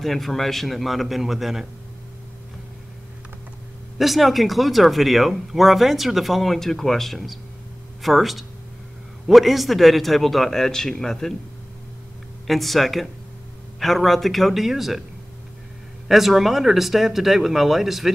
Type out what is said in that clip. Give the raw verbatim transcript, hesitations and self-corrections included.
The information that might have been within it. This now concludes our video where I've answered the following two questions. First, what is the data table dot add sheet method? And second, how to write the code to use it. As a reminder, to stay up to date with my latest videos,